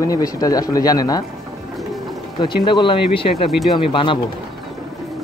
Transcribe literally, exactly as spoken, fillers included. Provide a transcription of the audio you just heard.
নেবে সেটা আসলে জানে না। তো চিন্তা করলাম এই বিষয়ে একটা ভিডিও আমি বানাবো।